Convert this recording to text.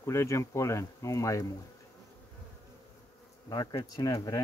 Culegem polen, nu mai e mult. Dacă ține vreme.